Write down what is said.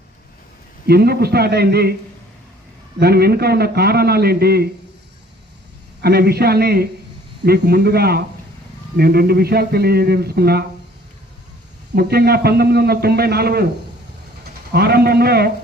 ఎందుకు స్టార్ట్ అయింది, దాని వెనుక ఉన్న కారణాలు ఏంటి అనే విషయాన్ని మీకు ముందుగా నేను రెండు విషయాలు తెలియజేసుకున్నా. ముఖ్యంగా 1994 ఆరంభంలో.